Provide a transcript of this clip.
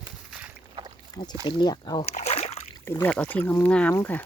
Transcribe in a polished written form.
เราจะไปเรียกเอา ไปเรียกเอาที่งามๆค่ะ